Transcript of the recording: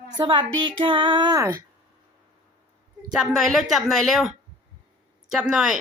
สวัสดีค่ะ จับหน่อยเร็ว จับหน่อยเร็ว จับหน่อย